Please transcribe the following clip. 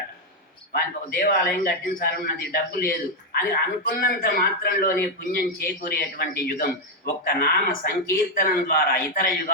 వానికి ఒక దేవాలయం కట్టించాలన్నది, డబ్బు లేదు అని అనుకున్నంత మాత్రంలోనే పుణ్యం చేకూరేటువంటి యుగం. ఒక్క నామ సంకీర్తనం ద్వారా ఇతర యుగాలు.